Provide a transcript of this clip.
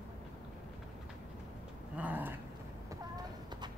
(no speech)